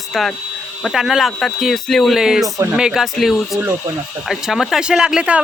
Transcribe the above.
असतात, मग त्यांना लागतात की sleeveless, mega slew? फुल ओपन असतात. अच्छा, मग तसे लागले तर.